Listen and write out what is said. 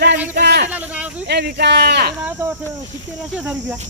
વિકા, એ વિકા. તો 70-80 હજાર રૂપિયા.